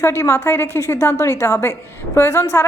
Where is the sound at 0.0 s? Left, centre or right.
Left.